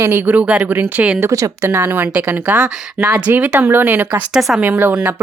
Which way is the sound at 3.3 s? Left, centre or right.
Right.